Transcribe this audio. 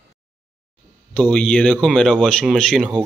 तो ये देखो मेरा वॉशिंग मशीन हो।